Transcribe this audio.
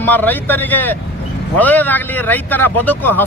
ನಮ್ಮ ರೈತರಿಗೆ ಒಳ್ಳೆಯದಾಗಲಿ, ರೈತರ ಬದುಕು.